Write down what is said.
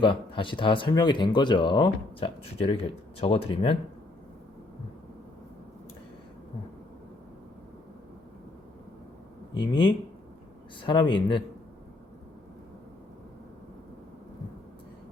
다시 다 설명이 된 거죠. 자, 주제를 적어드리면 이미 사람이 있는.